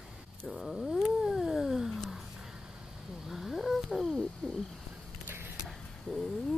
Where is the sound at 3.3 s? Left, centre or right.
Centre.